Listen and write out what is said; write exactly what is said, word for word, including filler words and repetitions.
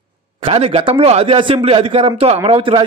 కానీ గతంలో అదే అసెంబ్లీ అధికారంతో అమరావతి.